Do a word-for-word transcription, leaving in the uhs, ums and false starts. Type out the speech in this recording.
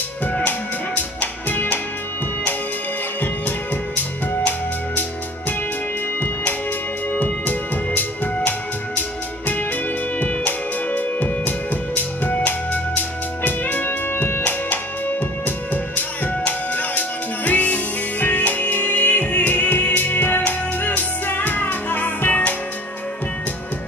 Breathe the sound.